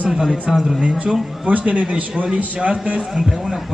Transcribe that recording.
Sunt Alexandru Nenciu, foști elevei școlii și astăzi, împreună cu